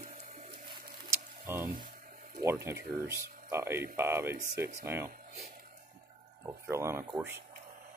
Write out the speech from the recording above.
Water temperature's about 85, 86 now. North Carolina, of course.